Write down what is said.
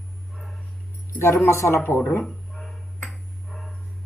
Garam masala powder.